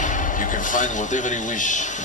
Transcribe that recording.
You can find whatever you wish.